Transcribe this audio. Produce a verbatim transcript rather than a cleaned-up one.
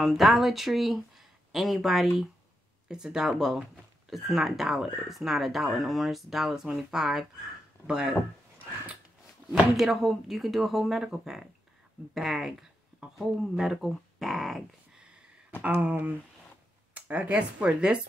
Dollar Tree, anybody, it's a dollar. Well, it's not dollar. It's not a dollar no more. It's a dollar twenty-five. But you can get a whole, you can do a whole medical pad bag, a whole medical bag. Um, I guess for this